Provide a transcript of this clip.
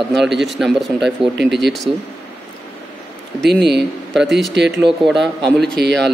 14 digits numbers ఉంటాయి, 14 digits. దీన్ని ప్రతి స్టేట్లో కూడా అమలు చేయాలి.